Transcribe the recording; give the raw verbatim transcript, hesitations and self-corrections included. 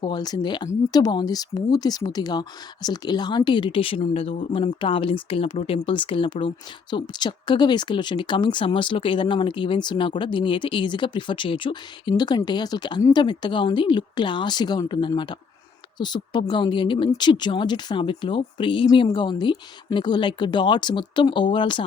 పోవాల్సిందే. అంత బాగుంది. స్మూతీ స్మూతీగా అసలు ఎలాంటి ఇరిటేషన్ ఉండదు. మనం ట్రావెలింగ్స్కి వెళ్ళినప్పుడు, టెంపుల్స్కి వెళ్ళినప్పుడు సో చక్కగా వేసుకెళ్ళొచ్చండి. కమింగ్ సమ్మర్స్లో ఏదన్నా మనకి ఈవెంట్స్ ఉన్నా కూడా దీన్ని అయితే ఈజీగా ప్రిఫర్ చేయొచ్చు. ఎందుకంటే అసలు అంత మెత్తగా ఉంది, లుక్ క్లాసీగా ఉంటుందన్నమాట. సో సూపర్గా ఉంది అండి. మంచి జార్జెట్ ఫ్యాబ్రిక్లో ప్రీమియంగా ఉంది. మనకు లైక్ డాట్స్ మొత్తం ఓవరాల్.